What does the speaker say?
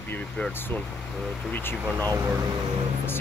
Be repaired soon to reach even our facility.